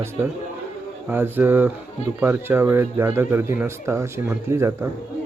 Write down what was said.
तर आज दुपारच्या वेळेत जादा गर्दी नसता अशी म्हटली जाता.